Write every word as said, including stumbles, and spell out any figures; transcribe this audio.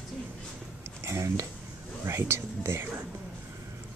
And right there.